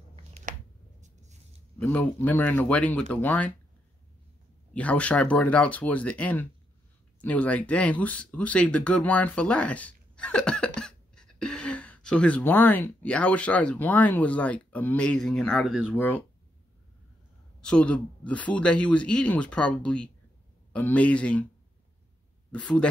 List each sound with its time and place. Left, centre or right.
0.5 s a sound: right
1.8 s speech: centre
4.7 s speech: centre
17.6 s speech: centre
22.5 s speech: centre